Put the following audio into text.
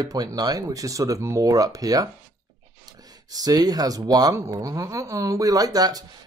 0.9, which is sort of more up here. C has 1. We like that.